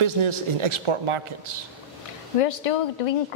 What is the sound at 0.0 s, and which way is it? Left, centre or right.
A man's voice, right.